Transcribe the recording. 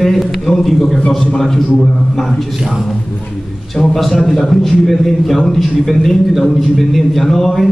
Non dico che è prossima la chiusura, ma ci siamo. Siamo passati da 15 dipendenti a 11 dipendenti, da 11 dipendenti a 9.